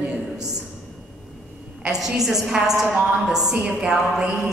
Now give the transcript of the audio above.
News. As Jesus passed along the Sea of Galilee, he